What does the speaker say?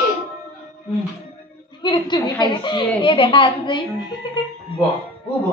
তুমি এই দেখা আছে যে।